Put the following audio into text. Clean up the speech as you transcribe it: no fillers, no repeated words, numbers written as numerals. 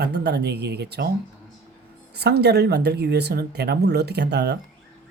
만든다는 얘기겠죠. 상자를 만들기 위해서는 대나무를 어떻게 한다?